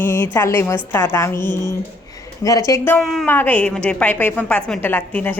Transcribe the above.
चाललोय मस्त आता आम्ही. घराच्या एकदम मागं आहे, म्हणजे पायी पायी पण 5 मिनटं लागतील.